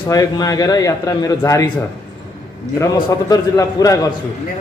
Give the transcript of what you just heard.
सहयोग मागेर यात्रा मेरो जारी छ र म 77 जिल्ला पुरा गर्छु।